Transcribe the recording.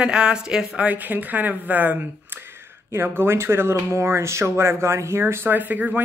And asked if I can kind of, you know, go into it a little more and show what I've got here. So I figured why